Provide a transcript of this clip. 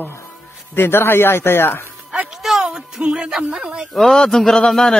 Danger हायो आइताया। धुंग्रा दामनालाय। अ धुंग्रा दामना।